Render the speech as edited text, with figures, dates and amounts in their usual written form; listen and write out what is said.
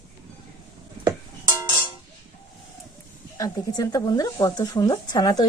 আর দেখেছেন তো বন্ধুরা কত সুন্দর ছানা তৈরি।